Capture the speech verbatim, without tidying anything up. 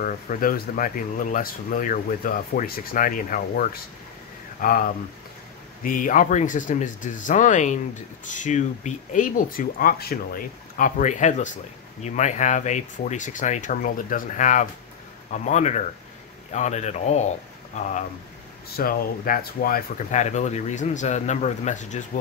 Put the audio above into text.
For those that might be a little less familiar with uh, forty-six ninety and how it works, um, the operating system is designed to be able to optionally operate headlessly. You might have a forty-six ninety terminal that doesn't have a monitor on it at all. Um, so that's why, for compatibility reasons, a number of the messages will